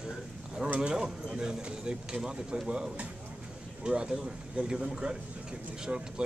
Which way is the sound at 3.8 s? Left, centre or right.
Centre.